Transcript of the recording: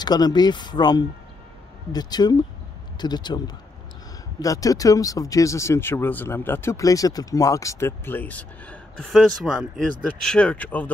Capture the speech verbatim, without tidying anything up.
It's gonna be from the tomb to the tomb. There are two tombs of Jesus in Jerusalem. There are two places that marks that place. The first one is the Church of the